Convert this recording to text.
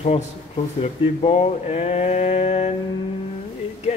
Close to the pith ball, and it gets.